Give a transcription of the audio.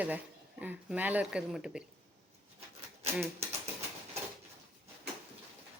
மேலே இருக்கிறது மட்டும் பிரி. ம்.